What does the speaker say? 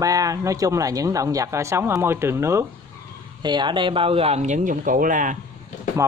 Ba, nói chung là những động vật sống ở môi trường nước. Thì ở đây bao gồm những dụng cụ là một.